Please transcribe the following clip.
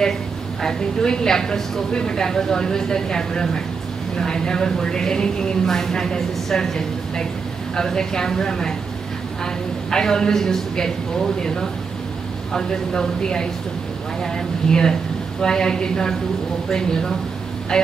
I've been doing laparoscopy, but I was always the cameraman. I never holded anything in my hand as a surgeon. Like, I was a cameraman, and I always used to get bored. Always in the OT, I used to think, why I am here, why I did not do open. I